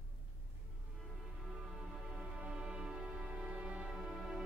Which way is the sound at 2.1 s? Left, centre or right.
Centre.